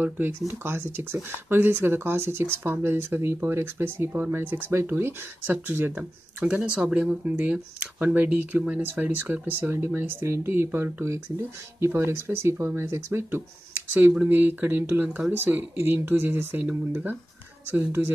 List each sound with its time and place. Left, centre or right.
0.0 s speech: right